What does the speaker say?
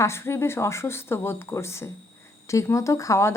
শাশুড়ি বেশ অসুস্থ বোধ করছে, ঠিকমতো খাওয়া।